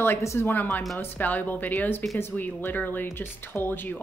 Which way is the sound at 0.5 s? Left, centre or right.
Left.